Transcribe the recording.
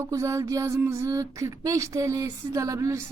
Çok güzel cihazımızı 45 TL'ye siz de alabilirsiniz.